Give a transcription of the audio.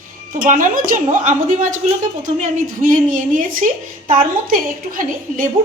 তো বানানোর জন্য আমুদি মাছগুলোকে প্রথমে আমি ধুয়ে নিয়ে নিয়েছি, তার মধ্যে একটুখানি লেবুর